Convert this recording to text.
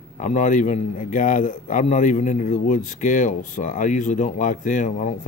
I'm not even a guy that, I'm not even into the wood scales. I usually don't like them. I don't